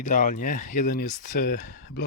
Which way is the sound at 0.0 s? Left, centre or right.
Left.